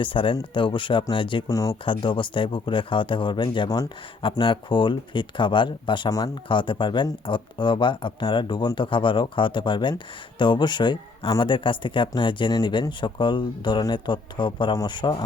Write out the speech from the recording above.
ছাড়েন তো অবশ্যই আপনারা যে কোনো খাদ্য অবস্থায় পুকুরে খাওয়াতে পারবেন, যেমন আপনারা খোল, ফিট খাবার, বাসামান খাওয়াতে পারবেন, অথবা আপনারা ডুবন্ত খাবারও খাওয়াতে পারবেন। তো অবশ্যই আমাদের কাছ থেকে আপনারা জেনে নেবেন সকল ধরনের তথ্য পরামর্শ।